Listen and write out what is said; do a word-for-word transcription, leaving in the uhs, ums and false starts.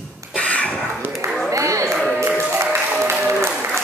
Power.